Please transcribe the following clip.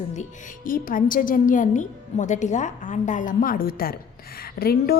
ఈ పంచజన్యాన్ని మొదటిగా ఆండాళమ్మ అడుగుతారు. రెండో